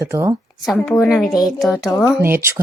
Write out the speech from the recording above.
సంపూర్ణ విధేయతతో. నేర్చుకుందాం.